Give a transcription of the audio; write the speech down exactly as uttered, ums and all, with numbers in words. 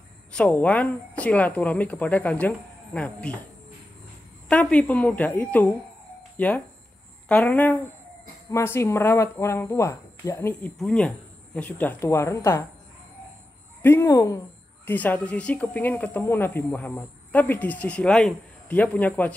Sowan silaturahmi kepada Kanjeng Nabi. Tapi pemuda itu ya karena masih merawat orang tua, yakni ibunya yang sudah tua renta, bingung. Di satu sisi kepingin ketemu Nabi Muhammad, tapi di sisi lain dia punya kewajiban.